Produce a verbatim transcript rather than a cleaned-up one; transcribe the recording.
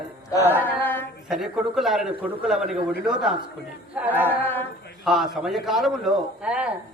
సరే కొడుకులారని కొడుకులవనిగా ఒడిలో దాచుకుని ఆ సమయకాలములో.